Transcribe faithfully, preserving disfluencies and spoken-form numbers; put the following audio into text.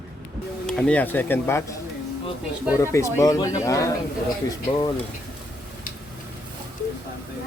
Ano yan, second batch? Puro fishball. Yan, puro fishball.